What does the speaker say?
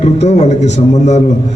వాళ్ళకి సంబంధాలు.